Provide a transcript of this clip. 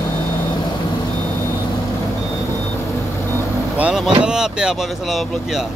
Manda ela na terra pra ver se ela vai bloquear.